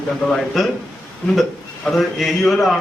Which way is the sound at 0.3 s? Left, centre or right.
Centre.